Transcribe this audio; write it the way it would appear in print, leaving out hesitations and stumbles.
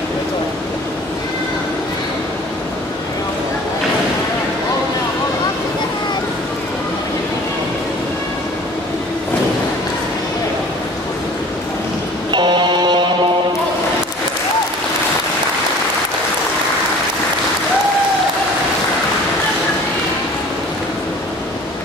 (no speech)